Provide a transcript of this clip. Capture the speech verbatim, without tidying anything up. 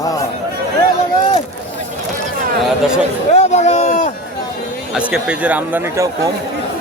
আহ, দর্শক, আজকে পেজের আমদানিটাও কম।